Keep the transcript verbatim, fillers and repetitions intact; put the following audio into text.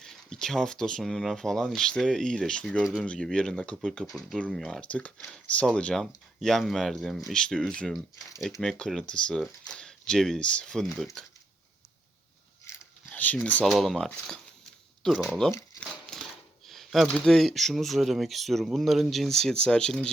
İki hafta sonra falan işte iyileşti. Gördüğünüz gibi yerinde kıpır kıpır durmuyor artık. Salacağım. Yem verdim. İşte üzüm, ekmek kırıntısı, ceviz, fındık. Şimdi salalım artık. Dur oğlum. Ha bir de şunu söylemek istiyorum. Bunların cinsiyeti, serçenin